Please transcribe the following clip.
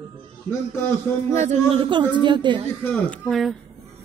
Dangka 50 to ankang kg 1.